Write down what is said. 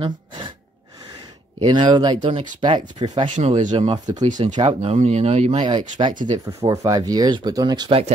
You know, like, don't expect professionalism off the police in Cheltenham. You know, you might have expected it for 4 or 5 years, but don't expect it.